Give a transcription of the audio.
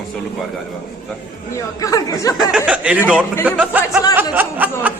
Sponsorluk var galiba burada. Yok kanka şu Elidor. Benim saçlarla çok zor.